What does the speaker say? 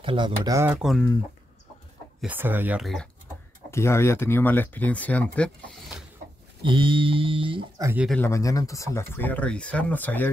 Está la dorada con esta de allá arriba, que ya había tenido mala experiencia antes. Y ayer en la mañana entonces la fui a revisar, no sabía.